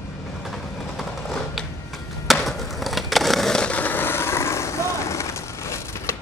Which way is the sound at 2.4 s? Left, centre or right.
Centre.